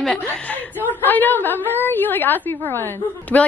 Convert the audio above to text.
I know, remember? You like asked me for one. Do we like